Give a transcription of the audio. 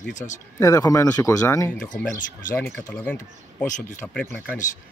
Καρδίτσας. Ενδεχομένως η Κοζάνη. Ενδεχομένως η Κοζάνη. Καταλαβαίνετε πόσο θα πρέπει να κάνεις.